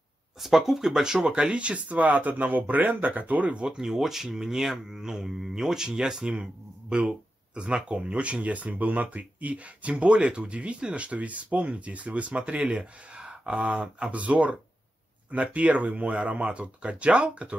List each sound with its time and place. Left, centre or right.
0.4 s speech: centre; by 3.6 s right
3.6 s speech: centre; by 17.6 s right